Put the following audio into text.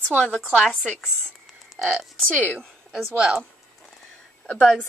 It's one of the classics, too, as well. A Bug's